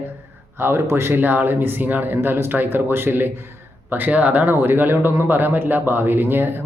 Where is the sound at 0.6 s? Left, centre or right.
Right.